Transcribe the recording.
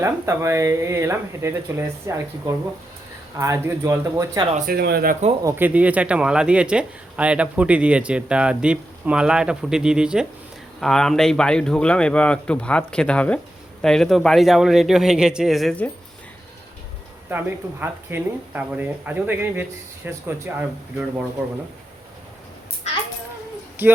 এলাম, তারপরে এই এলাম, হেঁটে হেঁটে চলে এসেছি, আর কি করবো। আর এদিকে জল তো পড়ছে। আর অসুবিধা মানে দেখো, ওকে দিয়েছে একটা মালা দিয়েছে, আর এটা ফুটি দিয়েছে, তা দীপ মালা একটা ফুটি দিয়ে দিয়েছে। আর আমরা এই বাড়ি ঢুকলাম, এবার একটু ভাত খেতে হবে। তা এটা তো বাড়ি যাবো বলে রেডি হয়ে গেছে, এসেছে। তো আমি একটু ভাত খেয়ে নিই, তারপরে আজকে তো এখানে ভেজ শেষ করছি, আর ভিডিওটা বড় করবো না। কি?